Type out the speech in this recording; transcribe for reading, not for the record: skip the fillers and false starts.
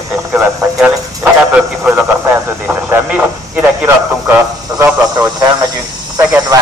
Követtek el, és ebből kifolyólag a szerződése semmis. Ide kiraktunk az ablakra, hogy elmegyünk, Szegedvár.